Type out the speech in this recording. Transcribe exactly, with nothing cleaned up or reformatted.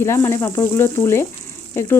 মানে পাঁপড়গুলো তুলে একটু।